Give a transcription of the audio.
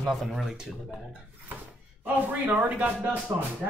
Nothing really to the bag. Oh, great, I already got dust on it.